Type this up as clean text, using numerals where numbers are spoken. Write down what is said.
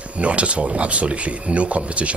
Not at all. Absolutely. No competition.